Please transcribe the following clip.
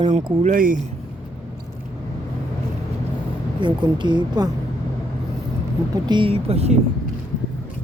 Ng kulay. Yan, konti pa. Maputi pa siya.